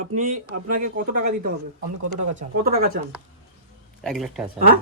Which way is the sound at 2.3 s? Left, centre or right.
Right.